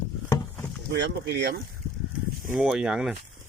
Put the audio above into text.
บักเหลี่ยม บักเหลี่ยม งัวอีหยังนั่น